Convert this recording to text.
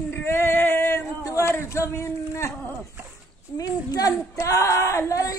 Reng tuar zoin min chan ta Lal.